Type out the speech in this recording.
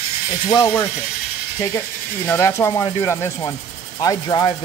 It's well worth it. Take it, you know, that's why I want to do it on this one. I drive